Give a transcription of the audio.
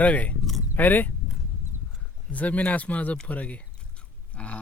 फरक आहे. काय रे, जमीन आसमानाचा फरक आहे.